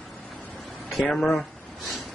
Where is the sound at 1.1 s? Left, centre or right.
Centre.